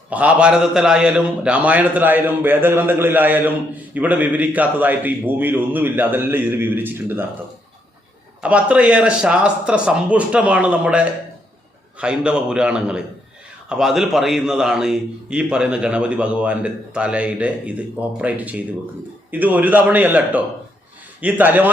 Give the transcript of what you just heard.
മഹാഭാരതത്തിലായാലും രാമായണത്തിലായാലും വേദഗ്രന്ഥങ്ങളിലായാലും ഇവിടെ വിവരിക്കാത്തതായിട്ട് ഈ ഭൂമിയിൽ ഒന്നുമില്ല. അതെല്ലാം ഇതിൽ വിവരിച്ചിട്ടുണ്ട് അർത്ഥം. അപ്പം അത്രയേറെ ശാസ്ത്ര സമ്പുഷ്ടമാണ് നമ്മുടെ ഹൈന്ദവ പുരാണങ്ങൾ. അപ്പോൾ അതിൽ പറയുന്നതാണ് ഈ പറയുന്ന ഗണപതി ഭഗവാന്റെ തലയുടെ ഇത് ഓപ്പറേറ്റ് ചെയ്ത് വെക്കുന്നത്. ഇത് ഒരു തവണയല്ല കേട്ടോ. ഈ തല.